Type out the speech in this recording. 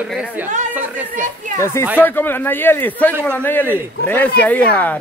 Recia, soy recia. Decís, soy como la Nayeli, soy como la Nayeli. Recia, hija.